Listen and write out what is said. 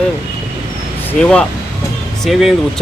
ಸೇವೆಯಿಂದ.